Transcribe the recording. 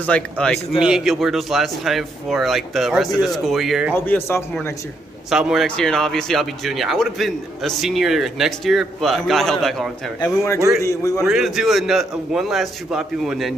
Is like me and Gilberto's last time for like the rest of the school year. I'll be a sophomore next year. Sophomore next year, and obviously I'll be junior. I would have been a senior next year, but got held back a long time. And we want to do We're gonna do one last Chupapi and then.